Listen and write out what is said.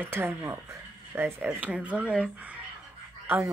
Time up. Guys, everything's okay. I'm